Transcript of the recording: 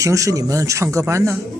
平时你们唱歌班呢？